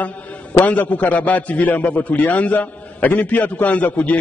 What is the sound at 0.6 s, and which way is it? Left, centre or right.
A man's voice, left.